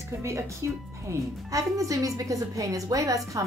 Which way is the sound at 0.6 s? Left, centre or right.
Right.